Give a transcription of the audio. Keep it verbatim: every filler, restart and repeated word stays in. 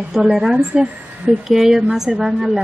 Tolerancia y que ellos más se van a la